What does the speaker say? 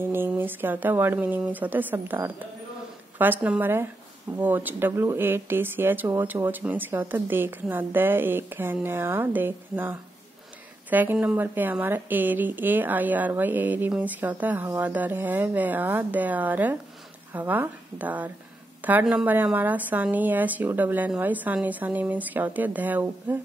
Meaning means क्या होता है? Word meaning means होता है शब्दार्थ। फर्स्ट नंबर है watch, WATCH, watch। Watch means क्या होता है? देखना, द एक है नया देखना। सेकंड नंबर पे हमारा airy, AIRY, airy means क्या होता है? हवादार है, वह आ the are हवादार। थर्ड नंबर है हमारा sunny, SUNNY, sunny। Sunny means क्या होती है? ध ऊपर।